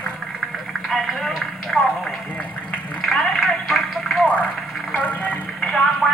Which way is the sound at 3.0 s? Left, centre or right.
Centre.